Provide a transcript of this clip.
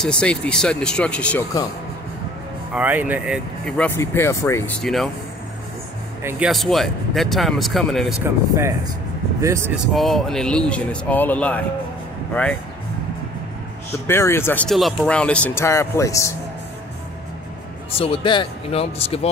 And safety, sudden destruction shall come. All right, and it roughly paraphrased, you know. And guess what? That time is coming, and it's coming fast. This is all an illusion. It's all a lie. All right? The barriers are still up around this entire place. So with that, you know, I'm just give all.